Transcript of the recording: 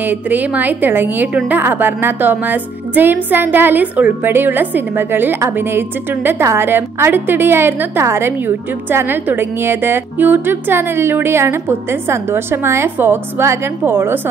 അഭിനേത്രിയുമായി തിളങ്ങിയിട്ടുണ്ട് Aparna Thomas. James and Alice ഉൾപ്പെടെയുള്ള സിനിമകളിൽ അഭിനയിച്ചിട്ടുണ്ട് താരം. അടുത്തിടെയായിരുന്നു താരം യൂട്യൂബ് ചാനൽ തുടങ്ങിയത്. യൂട്യൂബ് ചാനലിലൂടെയാണ് പുത്തൻ സന്തോഷമായ Fox wagon polo.